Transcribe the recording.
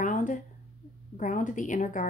Ground the inner